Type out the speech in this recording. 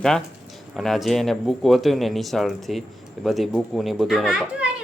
કા? અને આ જે એને બુકો હતું ને નિશાળથી, એ બધી બુકો ને એ બધું એને.